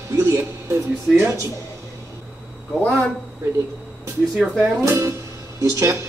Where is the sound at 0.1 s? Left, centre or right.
Right.